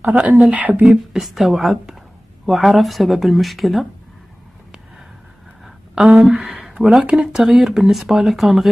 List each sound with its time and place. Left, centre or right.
0.0 s speech: right
1.1 s speech: centre
5.9 s speech: centre